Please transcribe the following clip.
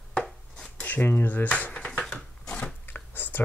Change this.